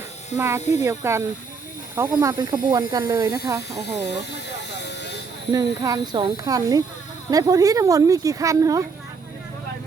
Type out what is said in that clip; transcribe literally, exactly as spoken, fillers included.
มาที่เดียวกัน เขาก็มาเป็นขบวนกันเลยนะคะ โอ้โห หนึ่งคันสองคันนี่ ในโพธิทั้งหมดมีกี่คันเหรอ?